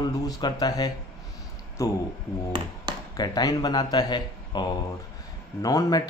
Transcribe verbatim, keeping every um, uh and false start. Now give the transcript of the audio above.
Loose करता है तो वो कैटायन बनाता है और नॉन मेटल।